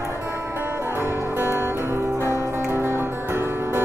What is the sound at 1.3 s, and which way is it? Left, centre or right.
Music, right.